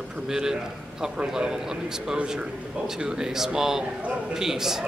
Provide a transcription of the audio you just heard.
Permitted upper level of exposure to a small piece.